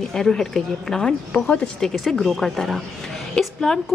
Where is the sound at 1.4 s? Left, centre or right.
Left.